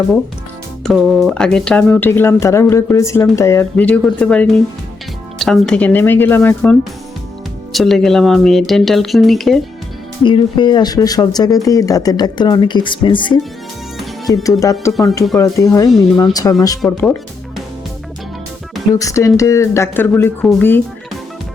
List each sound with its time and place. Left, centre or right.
0.9 s speech: centre
10.2 s speech: centre
18.9 s speech: centre